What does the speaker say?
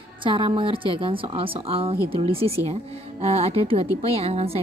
Cara mengerjakan soal-soal hidrolisis ya. Ada dua tipe yang akan saya